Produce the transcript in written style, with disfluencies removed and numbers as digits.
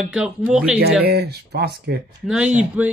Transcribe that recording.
Carrefour, Bigallet, je pense que. Non, il peut.